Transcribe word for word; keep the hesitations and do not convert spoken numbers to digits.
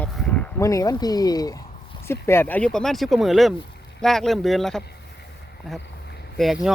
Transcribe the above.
มื้อนี้วันที่ สิบแปด อายุประมาณสิบกว่ามื้อเริ่มรากเริ่มเดินแล้วครับ นะครับ แตกยอด